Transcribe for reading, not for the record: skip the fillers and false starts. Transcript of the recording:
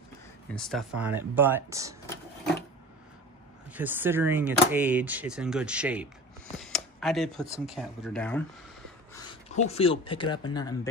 and stuff on it, but considering its age, it's in good shape. I did put some cat litter down. Hopefully it'll pick it up and not embarrass.